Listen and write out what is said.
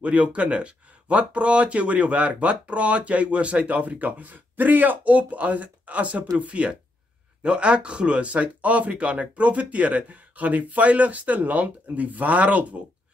Oor jou kinders? Wat praat jy oor jou werk? Wat praat jy oor Suid-Afrika? Tree op as 'n profeet. Nou ek glo Suid-Afrika, en ek profeteer dit, gaan die veiligste land in die wêreld word.